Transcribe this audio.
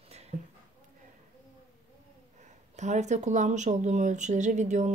Tarifte kullanmış olduğum ölçüleri videonun